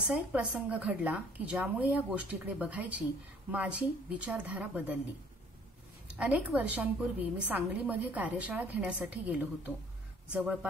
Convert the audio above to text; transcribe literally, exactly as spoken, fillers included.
असा एक प्रसंग घडला की ज्यामुळे या गोष्टीकडे बघायची माझी विचारधारा बदलली. अनेक वर्षांपूर्वी मी सांगलीमध्ये कार्यशाळा घेण्यासाठी गेलो होतो. जवळपास.